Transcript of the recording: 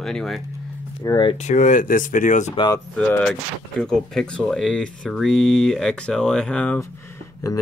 Anyway, get right to it. This video is about the Google Pixel A3 XL I have. And